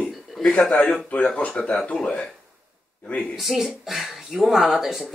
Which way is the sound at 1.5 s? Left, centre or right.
Centre.